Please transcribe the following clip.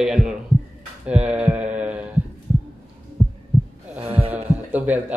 Ano, to build.